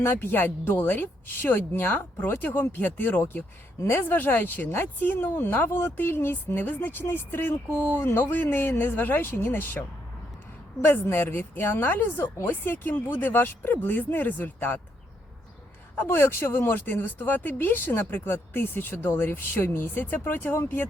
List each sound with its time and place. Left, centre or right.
0.0 s speech: left
10.8 s speech: left
16.0 s speech: left